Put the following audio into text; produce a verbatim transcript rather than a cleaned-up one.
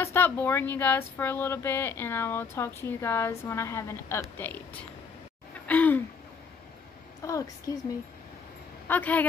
I'll stop boring you guys for a little bit, and I will talk to you guys when I have an update. Oh, excuse me. Okay,